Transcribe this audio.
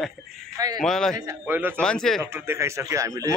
मलाई मान्छे डाक्टर देखाइसक्यो हामीले।